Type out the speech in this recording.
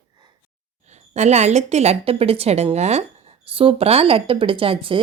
நல்லா அழுத்தி லட்டு பிடிச்சிடுங்க. சூப்பராக லட்டு பிடிச்சாச்சு.